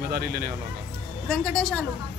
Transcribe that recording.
जिम्मेदारी लेने वालों का? వెంకటేశాలు.